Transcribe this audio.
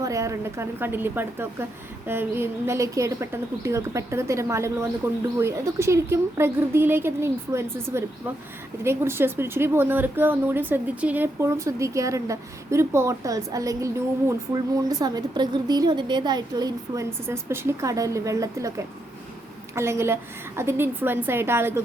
പറയാറുണ്ട്. കാരണം കണ്ടില്ലേ, ഇപ്പം അടുത്തൊക്കെ ഇന്നലെയൊക്കെയായിട്ട് പെട്ടെന്ന് കുട്ടികൾക്ക് പെട്ടെന്ന് തിരമാലകൾ വന്ന് കൊണ്ടുപോയി. അതൊക്കെ ശരിക്കും പ്രകൃതിയിലേക്ക് അതിന് ഇൻഫ്ലുവൻസസ് വരും. അപ്പോൾ ഇതിനെക്കുറിച്ച് സ്പിരിച്വലി പോകുന്നവർക്ക് ഒന്നുകൂടി ശ്രദ്ധിച്ച് കഴിഞ്ഞാൽ എപ്പോഴും ശ്രദ്ധിക്കാറുണ്ട്. ഈ ഒരു പോർട്ടൽസ് അല്ലെങ്കിൽ new moon, full മൂണിന്റെ സമയത്ത് പ്രകൃതിയിലും അതിന്റേതായിട്ടുള്ള ഇൻഫ്ലുവൻസസ്, എസ്പെഷ്യലി കടലിൽ, വെള്ളത്തിലൊക്കെ, അല്ലെങ്കിൽ അതിന്റെ ഇൻഫ്ലുവൻസായിട്ട് ആളുകൾ.